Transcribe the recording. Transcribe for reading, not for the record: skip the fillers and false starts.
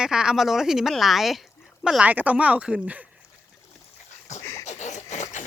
คะ เอามาลงแล้วทีนี้มันหลาย มันหลายก็ต้องมาเอาขึ้น